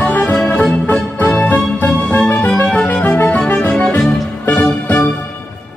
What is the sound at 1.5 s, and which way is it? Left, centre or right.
Music, left.